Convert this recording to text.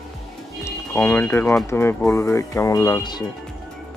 কমেন্টের মাধ্যমে বলবে কেমন লাগছে।